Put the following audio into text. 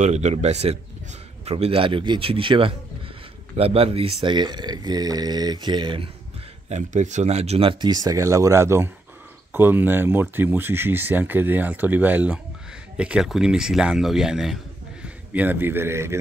Che dovrebbe essere il proprietario, che ci diceva la barrista che è un personaggio, un artista che ha lavorato con molti musicisti anche di alto livello e che alcuni mesi l'anno viene a vivere.